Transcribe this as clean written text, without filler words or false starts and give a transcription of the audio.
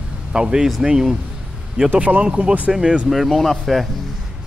Talvez nenhum. E eu estou falando com você mesmo, meu irmão na fé.